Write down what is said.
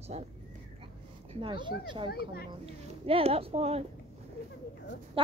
No, she'll choke on them. Yeah, that's fine.